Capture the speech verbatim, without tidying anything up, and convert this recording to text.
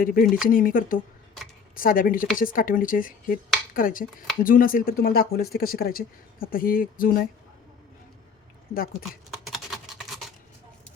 तरी भेंडीचे नेहमी करतो, साध्या भेंडीचे तसेच काटे भेंडीचे हे करायचे. जून असेल तर तुम्हाला दाखवलंच ते कसे करायचे. आता ही जून आहे, दाखवते.